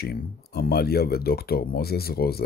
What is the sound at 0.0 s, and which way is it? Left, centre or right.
Speech, left.